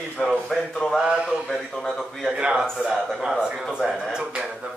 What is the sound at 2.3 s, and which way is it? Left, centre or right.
A man's voice, centre.